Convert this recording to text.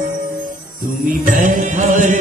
তুমি ব্যথার।